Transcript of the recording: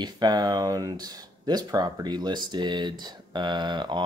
We found this property listed